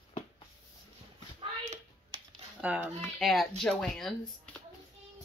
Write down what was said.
At Joann's.